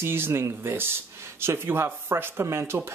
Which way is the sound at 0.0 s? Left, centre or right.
Right.